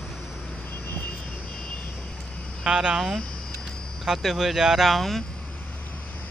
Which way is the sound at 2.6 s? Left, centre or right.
Centre.